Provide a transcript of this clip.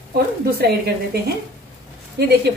और दूसरा ऐड कर देते हैं। ये देखिए।